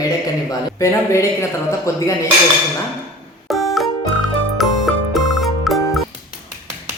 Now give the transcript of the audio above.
వేడెక్కనివ్వాలి. పెనం వేడెక్కిన తర్వాత కొద్దిగా నెయ్యి వేసుకున్నా.